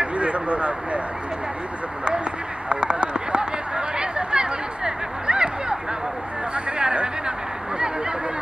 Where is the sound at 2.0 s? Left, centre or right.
Right.